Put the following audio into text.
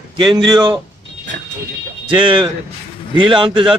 কেন্দ্রীয় যে বিল আনতে যাচ্ছে।